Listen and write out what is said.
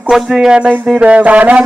கொஞ்சம் இணைந்திட.